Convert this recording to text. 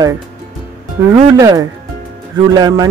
Ruler, ruler.